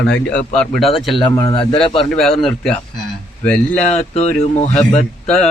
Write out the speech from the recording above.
അതിന്റെ വിടാതെ ചെല്ലാൻ പറഞ്ഞത്. എന്തായാലും പറഞ്ഞ് വേഗം നിർത്തുക. വല്ലാത്തൊരു മുഹബത്താണ്.